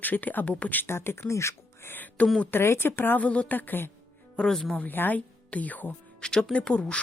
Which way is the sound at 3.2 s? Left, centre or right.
Left.